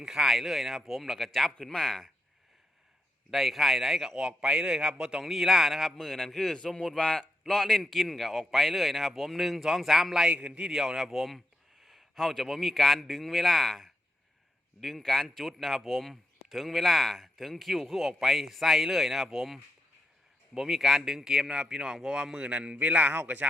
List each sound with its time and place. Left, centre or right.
0.0 s a man's voice: centre
3.2 s a man's voice: centre
6.0 s a man's voice: centre
10.2 s a man's voice: right
10.7 s a man's voice: centre
22.4 s a man's voice: right